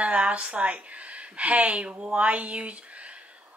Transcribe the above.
Ask like, hey, why you